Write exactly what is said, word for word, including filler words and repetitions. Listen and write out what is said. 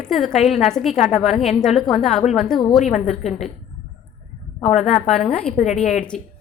இது கையில் நசுக்கி காட்ட பாருங்கள், எந்த அளவுக்கு வந்து அவல் வந்து ஊறி வந்திருக்குன்ட்டு. அவ்வளோதான் பாருங்கள், இப்போ ரெடி ஆகிடுச்சி.